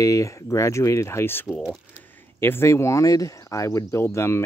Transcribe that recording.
They graduated high school. If they wanted, I would build them